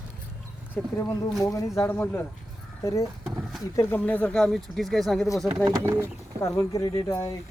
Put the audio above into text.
शेतकरी बंधू, मोगणी झाड म्हटलं तर इतर कंपन्यासारखं आम्ही चुकीच काही सांगत बसत नाही की कार्बन क्रेडिट आहे.